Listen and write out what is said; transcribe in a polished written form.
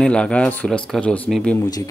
लगा सूरज का रोशनी भी मुझे।